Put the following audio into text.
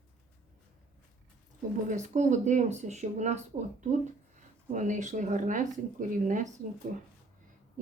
Обов'язково дивимося, щоб у нас отут вони йшли гарнесенько, рівнесенько.